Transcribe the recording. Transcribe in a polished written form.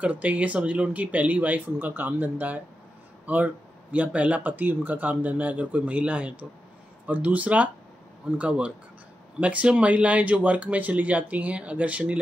करते हैं, ये समझ लो उनकी पहली वाइफ उनका काम धंधा है, और या पहला पति उनका काम धंधा है अगर कोई महिला है तो, और दूसरा उनका वर्क। मैक्सिमम महिलाएं जो वर्क में चली जाती हैं, अगर शनि।